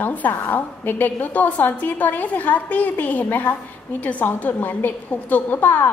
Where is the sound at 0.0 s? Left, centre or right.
Left.